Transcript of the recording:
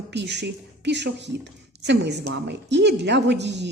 Піший, пішохід. Це ми з вами. І для водіїв.